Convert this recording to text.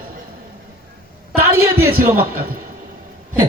তাড়িয়ে দিয়েছিল মক্কা থেকে।